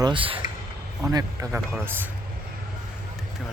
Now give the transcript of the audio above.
খরচ, অনেক টাকা খরচ। দেখতে।